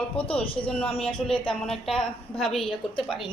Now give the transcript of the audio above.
অল্প তো সেজন্য আমি আসলে তেমন একটা ভাবে ইয়ে করতে পারিনি।